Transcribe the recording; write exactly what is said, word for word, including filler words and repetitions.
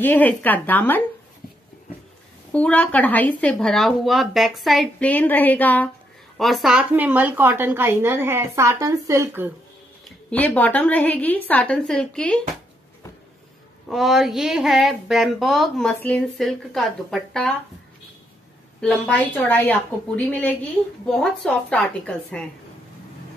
ये है इसका दामन, पूरा कढ़ाई से भरा हुआ, back side plane रहेगा और साथ में मल कॉटन का इनर है। साटन सिल्क ये बॉटम रहेगी साटन सिल्क की। और ये है Bamberg muslin silk का दुपट्टा। लंबाई चौड़ाई आपको पूरी मिलेगी। बहुत सॉफ्ट आर्टिकल्स हैं।